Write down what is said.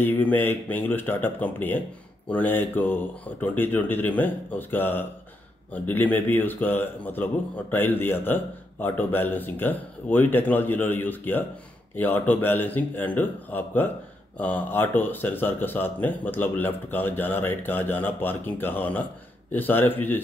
EV में एक Bengaluru startup company है, उन्होंने एक 2023 में उसका दिल्ली में भी उसका मतलब ट्रायल दिया था ऑटो बैलेंसिंग का। वही टेक्नोलॉजी उन्होंने यूज़ किया, ये auto balancing and आपका ऑटो सेंसर के साथ में, मतलब लेफ्ट कहाँ जाना, राइट कहाँ जाना, पार्किंग कहाँ होना, ये सारे फीचर्स।